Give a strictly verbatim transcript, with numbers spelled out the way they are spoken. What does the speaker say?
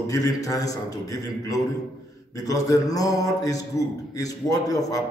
Give him thanks and to give him glory, because the Lord is good, is worthy of our.